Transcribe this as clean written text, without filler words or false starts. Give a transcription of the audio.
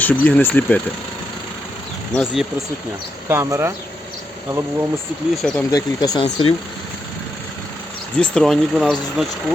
Щоб їх не сліпити. У нас є присутня камера на лобовому стеклі, ще там декілька сенсорів. Дістронік у нас в значку.